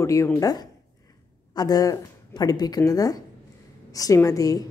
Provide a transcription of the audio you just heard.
കൂടിയുണ്ട്. അത് പഠിപ്പിക്കുന്നത് ശ്രീമതി.